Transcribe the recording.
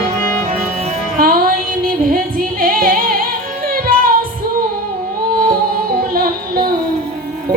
আইন ভেজিলেন রাসূলুল্লাহ।